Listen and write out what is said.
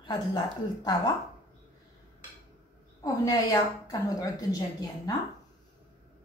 هاد الطاوه، وهنايا كنوضعوا الدنجال ديالنا.